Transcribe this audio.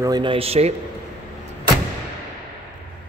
Really nice shape.